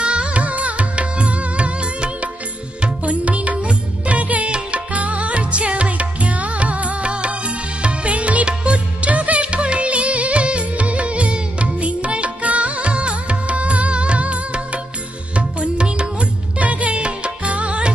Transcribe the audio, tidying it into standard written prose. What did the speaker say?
പൊന്നിൻ മുട്ടകൾ കാഴ്ചവയ്ക്കാം. വെള്ളിപ്പുറ്റുകൾക്കുള്ളിൽ നിങ്ങൾക്കായി പൊന്നിൻ മുട്ടകൾ.